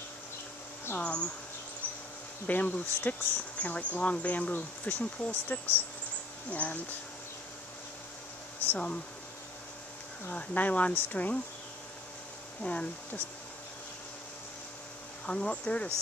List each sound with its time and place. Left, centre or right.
0.9 s speech: left
2.4 s speech: left
8.6 s speech: left
10.3 s speech: left
12.6 s speech: left
15.2 s speech: centre